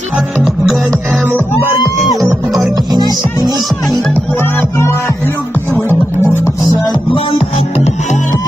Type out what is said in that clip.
Обгоняем Ламборгини, Ламборгини, синий, синий, мой любимый, лимонад.